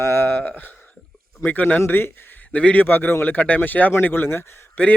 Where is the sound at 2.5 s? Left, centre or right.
Left.